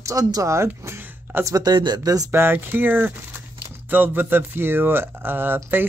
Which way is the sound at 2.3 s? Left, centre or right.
Right.